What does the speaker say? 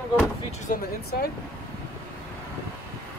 Go to the features on the inside.